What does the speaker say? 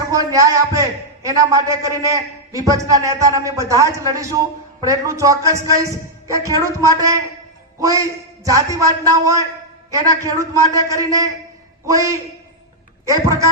સરખો ન્યાય આપે એના માટે કરીને વિપક્ષના નેતાને અમે બધા જ લડીશું. પણ એટલું ચોક્કસ કહીશ કે ખેડૂત માટે કોઈ જાતિવાદ ના હોય, એના ખેડૂત માટે કરીને કોઈ એ પ્રકાર.